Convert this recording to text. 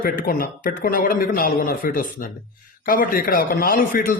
పెట్టుకున్నా కూడా మీకు 4.5 ఫీట్ వస్తుందండి. కాబట్టి ఇక్కడ ఒక 4 ఫీట్లు.